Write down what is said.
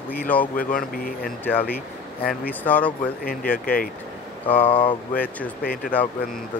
Vlog, we're going to be in Delhi, and we start off with India Gate, which is painted up in the